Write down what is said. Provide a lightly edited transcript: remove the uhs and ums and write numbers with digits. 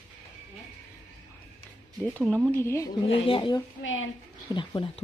เดี๋ยวถุงน้ำมันนี่เด้ถุงเยอะแยะอยู่ แมน พุ่นน่ะพุ่นน่ะ